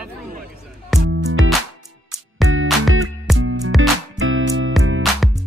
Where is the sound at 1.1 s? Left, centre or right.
Right.